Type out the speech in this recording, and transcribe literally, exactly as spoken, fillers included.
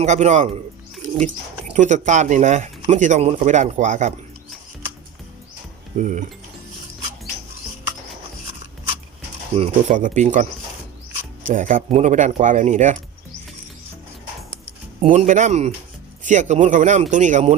ครับพี่น้อง ชุดสตาร์ทนี่นะมันที่ต้องหมุนเข้าไปด้านขวาครับ อืม อืมทดสอบสปริงก่อน นะครับหมุนเข้าไปด้านขวาแบบนี้เด้อ หมุนไปน้ำเสียกกับหมุนเข้าไปน้ำตัวนี้ก็หมุน